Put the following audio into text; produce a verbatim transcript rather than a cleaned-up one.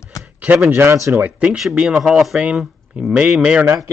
Kevin Johnson, who I think should be in the Hall of Fame. He may, may or not get.